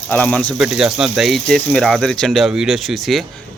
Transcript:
అలా మనసు పెట్టి చేస్తున్నాం. దయచేసి మీరు ఆదరించండి ఆ వీడియోస్ చూసి.